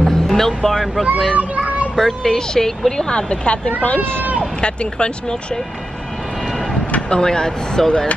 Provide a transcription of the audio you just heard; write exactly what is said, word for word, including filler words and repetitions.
Milk Bar in Brooklyn. Birthday shake. What do you have? The Captain Crunch? Captain Crunch milkshake? Oh my god, it's so good.